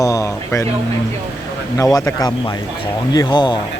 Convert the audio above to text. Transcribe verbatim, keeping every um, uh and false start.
เป็น นวัตกรรมใหม่ของยี่ห้อ